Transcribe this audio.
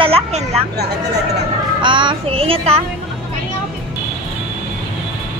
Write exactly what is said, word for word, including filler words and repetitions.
Lang, yan lang? Wala, ito lang, ito lang. Ah, sige, ingat ah.